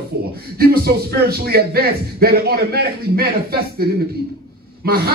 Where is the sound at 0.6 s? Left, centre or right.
Right.